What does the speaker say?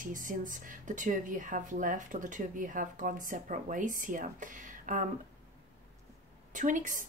Since the two of you have left, or the two of you have gone separate ways here. To an